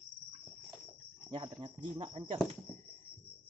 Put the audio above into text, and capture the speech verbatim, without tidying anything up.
Ya, ternyata jinak kanca.